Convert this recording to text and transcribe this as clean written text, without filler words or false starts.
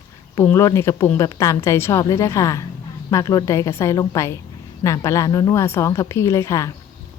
ปรุงรสนี่ก็ปรุงแบบตามใจชอบเลยเด้อค่ะ มักรสใดก็ใส่ลงไป น้ำปลาร้านัวๆ2ทัพพีเลยค่ะ